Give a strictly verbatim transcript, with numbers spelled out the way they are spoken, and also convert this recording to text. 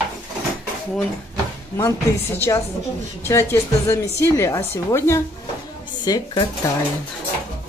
Вон манты сейчас. Вчера тесто замесили, а сегодня все катаем.